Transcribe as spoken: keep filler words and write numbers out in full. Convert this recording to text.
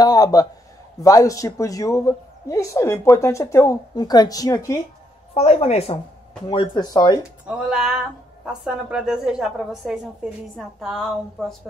Vários tipos de uva. E é isso aí, o importante é ter um cantinho aqui. Fala aí, Vanessa, um oi pro pessoal aí. Olá, passando para desejar para vocês um Feliz Natal, um próspero